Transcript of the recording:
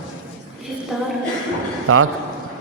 Вівтар. Так.